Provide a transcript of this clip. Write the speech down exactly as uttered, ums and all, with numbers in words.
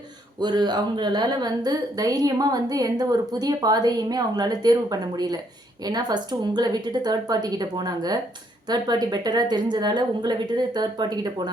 ஒரு அவங்களால வந்து தைரியமாக வந்து எந்த ஒரு புதிய பாதையுமே அவங்களால தேர்வு பண்ண முடியல. ஏன்னா ஃபஸ்ட்டு உங்களை விட்டுட்டு தேர்ட் பார்ட்டி கிட்ட போனாங்க. தேர்ட் பார்ட்டி பெட்டராக தெரிஞ்சதால் உங்களை விட்டுட்டு தேர்ட் பார்ட்டி கிட்ட போனாங்க.